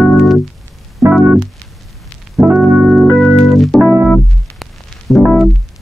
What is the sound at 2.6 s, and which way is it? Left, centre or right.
Organ, centre.